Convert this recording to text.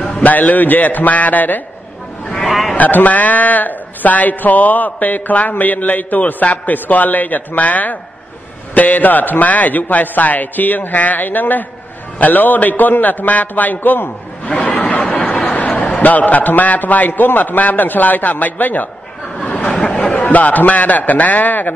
ដែលលឺនិយាយអាត្មាដែរទេ? អាត្មាផ្សាយធម៌ពេលខ្លះមានលេខទូរស័ព្ទ គេស្គាល់លេខអាត្មាទេ ទៅអាត្មាអាយុប្រហែល40ជាង50អីហ្នឹងណា អាឡូដេគុណ អាត្មាថ្វាយអង្គម ដល់អាត្មាថ្វាយអង្គម អាត្មាមិនដឹងឆ្លើយថាម៉េចវិញ ដល់អាត្មាដាក់កណា។